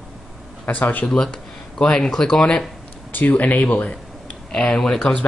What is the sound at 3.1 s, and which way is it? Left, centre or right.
Speech, left.